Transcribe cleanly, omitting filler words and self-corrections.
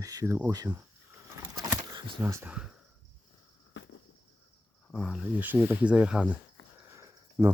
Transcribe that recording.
7, 8, 16. Ale jeszcze nie taki zajechany. No.